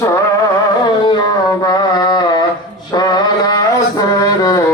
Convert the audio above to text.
সনা।